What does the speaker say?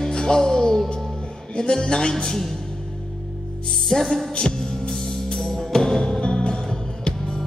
Cold in the 1970s.